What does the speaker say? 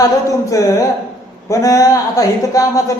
झालं तुमचं, पण आता हिथं कामाचं.